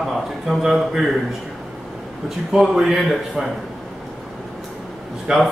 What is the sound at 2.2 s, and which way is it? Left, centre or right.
A man's voice, centre.